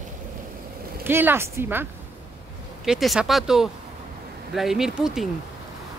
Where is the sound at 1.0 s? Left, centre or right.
Centre.